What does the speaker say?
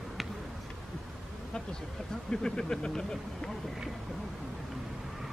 カットしよう。カット。